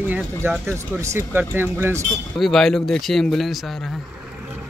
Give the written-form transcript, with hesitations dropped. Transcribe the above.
हैं तो जाते हैं उसको रिसीव करते हैं एम्बुलेंस को। अभी भाई लोग देखिए एम्बुलेंस आ रहा है।